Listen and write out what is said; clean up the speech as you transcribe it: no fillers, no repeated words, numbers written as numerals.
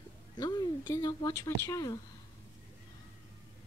No, you did not watch my channel.